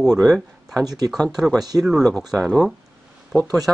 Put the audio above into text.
로고를 단축키 컨트롤과 C를 눌러 복사한 후 포토샵.